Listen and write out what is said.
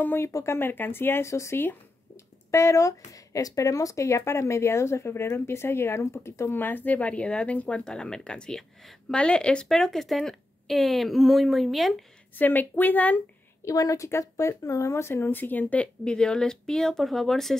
Muy poca mercancía, eso sí, pero esperemos que ya para mediados de febrero empiece a llegar un poquito más de variedad en cuanto a la mercancía, ¿vale? Espero que estén muy muy bien, se me cuidan. Y bueno, chicas, pues nos vemos en un siguiente video. Les pido por favor se